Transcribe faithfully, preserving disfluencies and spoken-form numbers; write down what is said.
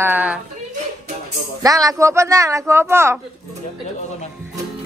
Nang lagu apa, Nang? Lagu apa?